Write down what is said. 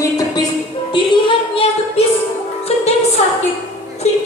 The Beast, dilihatnya The Beast sedang sakit.